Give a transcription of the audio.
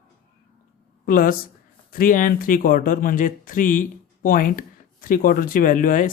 Plus 3 and 3 quarter म्हणजे 3.3 क्वार्टरची value आहे.